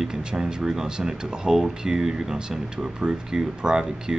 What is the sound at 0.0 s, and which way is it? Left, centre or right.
Speech, centre.